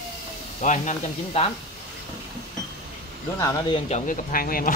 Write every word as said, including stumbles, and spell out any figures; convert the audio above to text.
Rồi năm trăm chín mươi tám. Đứa nào nó đi ăn trộm cái cặp than của em đó.